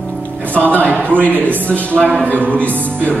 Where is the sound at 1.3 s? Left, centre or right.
Right.